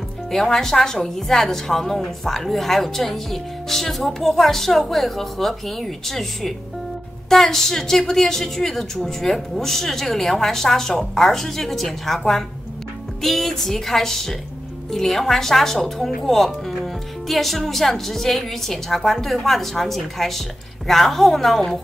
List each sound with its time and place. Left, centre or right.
0.3 s a woman's voice: centre